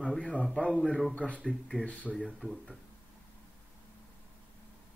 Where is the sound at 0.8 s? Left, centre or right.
Centre.